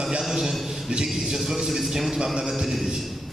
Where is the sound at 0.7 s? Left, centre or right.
Centre.